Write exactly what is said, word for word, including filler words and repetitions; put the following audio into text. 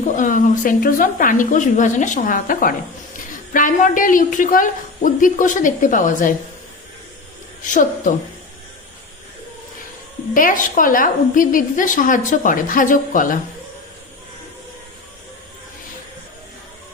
Centrosome প্রাণীকোষ বিভাজনে সহায়তা করে। Primordial utricle উদ্ভিদ কোষে দেখতে পাওয়া যায়, সত্য। ড্যাশ কলা উদ্ভিদ বৃদ্ধিতে সাহায্য করে, ভাজক কলা।